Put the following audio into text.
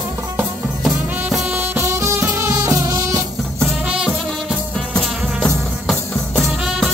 (no speech)